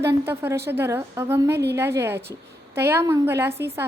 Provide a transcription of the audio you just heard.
दंतफरशधर अगम्य लीला जयाची. तया मंगलासी.